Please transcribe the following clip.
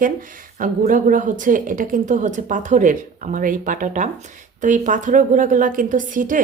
গুঁড়া গুঁড়া হচ্ছে, এটা কিন্তু হচ্ছে পাথরের আমার এই পাটাটা। তো এই পাথরের গুঁড়াগুলা কিন্তু ছিটে।